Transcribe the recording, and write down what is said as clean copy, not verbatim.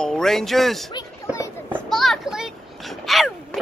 Rangers. Wrinklers and sparklers.